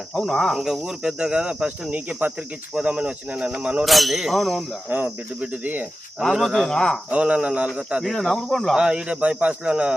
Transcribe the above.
అవునా? ఇంకా ఊరు పెద్ద కదా, ఫస్ట్ నీకే పత్రిక ఇచ్చిపోదామని వచ్చినానన్న, మనోరాలది. అవునవునులే. బిడ్డది. నాలుగో తేదీనా? అవునన్న, 4వ తారీఖు. ఈడేనా ఊరుకోండ్లా? ఈడే బైపాస్ లో.